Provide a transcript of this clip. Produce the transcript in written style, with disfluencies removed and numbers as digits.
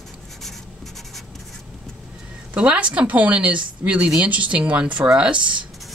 The last component is really the interesting one for us.